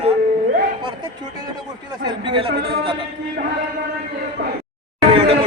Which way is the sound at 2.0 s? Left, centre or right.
Right.